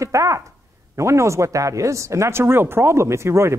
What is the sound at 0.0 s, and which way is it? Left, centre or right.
Speech, right.